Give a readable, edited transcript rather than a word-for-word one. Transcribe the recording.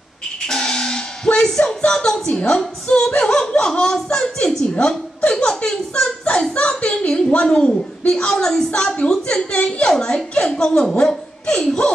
回想早当前，师欲放我下山进前，对我登山再三叮咛吩咐，日后若是沙场战地要来建功劳，记好。